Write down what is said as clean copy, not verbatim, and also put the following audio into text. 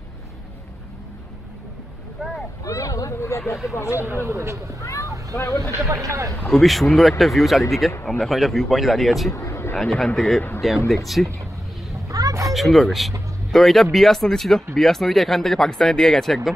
খুবই সুন্দর একটা ভিউ চারিদিকে। আমরা এখন একটা ভিউ পয়েন্টে দাঁড়িয়ে আছি অ্যান্ড এখান থেকে ড্যাম দেখছি, সুন্দর বেশ। তো এটা বিয়াস নদী ছিল, বিয়াস নদীটা এখান থেকে পাকিস্তানের দিকে গেছে একদম।